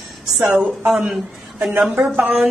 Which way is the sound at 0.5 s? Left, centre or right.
Right.